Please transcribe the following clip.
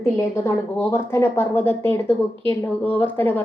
എന്താണ് ഗോവർദ്ധന പർവ്വതത്തെ എടുത്ത് പൊക്കിയല്ലോ. ഗോവർദ്ധന.